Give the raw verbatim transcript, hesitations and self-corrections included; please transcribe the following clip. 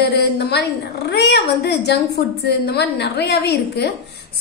இந்த மாதிரி நிறைய வந்து ஜங்க் ஃபுட்ஸ் இந்த மாதிரி நிறையாவே இருக்கு.